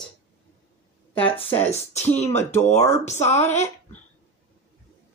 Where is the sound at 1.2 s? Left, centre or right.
Left.